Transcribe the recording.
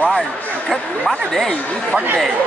Why? Because Mother's Day, it's fun day.